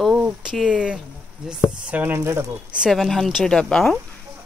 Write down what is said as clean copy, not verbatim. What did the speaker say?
Okay. This 700 above. 700 above.